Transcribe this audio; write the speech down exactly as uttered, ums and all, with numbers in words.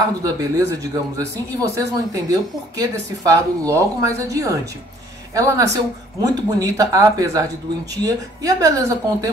Da beleza, digamos assim, e vocês vão entender o porquê desse fardo logo mais adiante. Ela nasceu muito bonita, apesar de doentia, e a beleza com o tempo